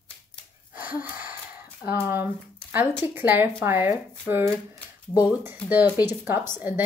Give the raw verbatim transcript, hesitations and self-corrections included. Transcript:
Um, I will take clarifier for both the Page of Cups and then